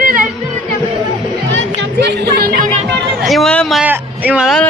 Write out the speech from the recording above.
ಇವ ಅದಾನ.